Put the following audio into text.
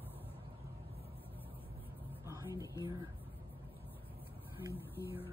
Behind the ear. Behind the ear.